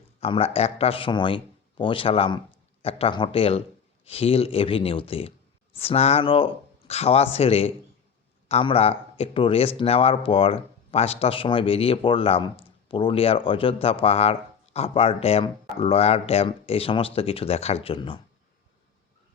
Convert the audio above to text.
আমরা 1টার সময় পৌঁছালাম একটা হোটেল হিল এভিনিউতে। স্নান ও খাওয়া সেরে আমরা একটু রেস্ট নেওয়ার পর 5টার সময় বেরিয়ে পড়লাম পুরুলিয়ার অযোধ্যা পাহাড়, upper dam, lower dam এই সমস্ত কিছু দেখার জন্য।